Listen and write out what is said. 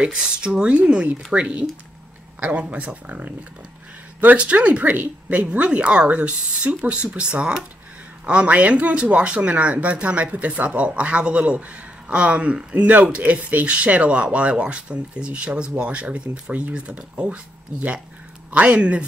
Extremely pretty. I don't want to put myself, I don't have makeup on. They're extremely pretty. They really are. They're super, super soft. I am going to wash them, and by the time I put this up, I'll have a little note if they shed a lot while I wash them, because you should always wash everything before you use them. But oh, yeah, I am